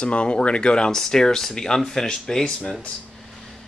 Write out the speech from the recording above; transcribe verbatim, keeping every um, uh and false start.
A moment, we're gonna go downstairs to the unfinished basement.